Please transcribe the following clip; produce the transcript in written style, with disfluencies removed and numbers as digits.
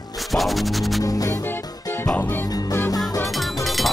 Bum, bum.